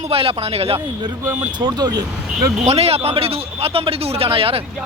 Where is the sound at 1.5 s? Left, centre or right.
Right.